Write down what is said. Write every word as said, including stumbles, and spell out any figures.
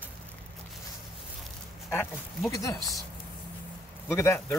At, look at this. Look at that. There.